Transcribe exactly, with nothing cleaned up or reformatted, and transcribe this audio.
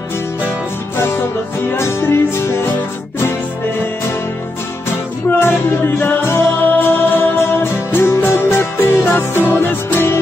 Y así paso los días tristes, tristes, sin poder olvidar. Y no me pidas una explicación.